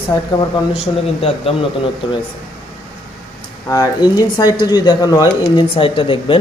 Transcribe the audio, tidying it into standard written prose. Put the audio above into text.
Side cover কন্ডিশনে কিন্তু একদম নতুনত্ব রয়েছে। আর ইঞ্জিন সাইডটা যদি দেখানো হয়, ইঞ্জিন সাইডটা দেখবেন।